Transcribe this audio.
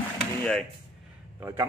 Như vậy. Rồi cắm.